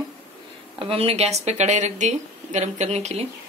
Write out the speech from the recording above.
अब हमने गैस पे कढ़ाई रख दी गरम करने के लिए।